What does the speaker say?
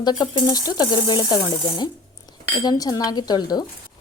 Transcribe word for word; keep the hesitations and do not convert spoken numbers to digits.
ಅರ್ಧ ಕಪ್ಪಿನಷ್ಟು ತೊಗರಿಬೇಳೆ ತಗೊಂಡಿದ್ದೇನೆ. ಇದನ್ನು ಚೆನ್ನಾಗಿ ತೊಳೆದು.